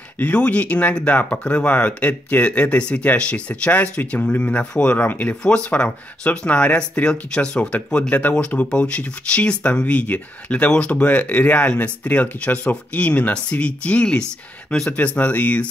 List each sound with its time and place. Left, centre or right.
0.2 s speech: left